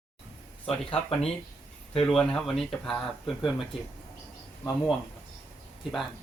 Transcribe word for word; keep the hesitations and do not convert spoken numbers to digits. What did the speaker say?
สวัสดีครับ วันนี้เธอรวนนะครับ วันนี้จะพาเพื่อนๆมาเก็บ มะม่วงครับ ที่บ้าน